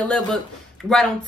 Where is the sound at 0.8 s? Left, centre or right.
Centre.